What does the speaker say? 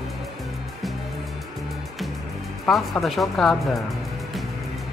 Passada jogada.